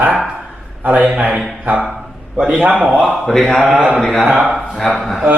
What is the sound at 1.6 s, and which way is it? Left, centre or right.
Speech, right.